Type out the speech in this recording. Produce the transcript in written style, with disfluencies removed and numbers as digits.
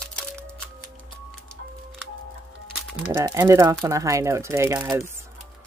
I'm gonna end it off on a high note today, guys.